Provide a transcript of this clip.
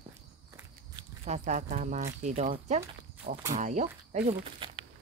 笹かましろちゃん、おはよう。大丈夫。